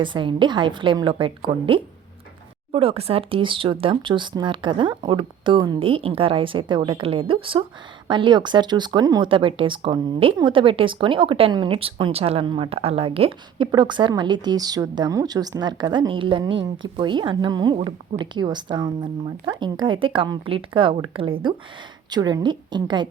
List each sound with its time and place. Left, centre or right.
0.0 s speech: centre
16.6 s speech: right
17.0 s a woman's voice: centre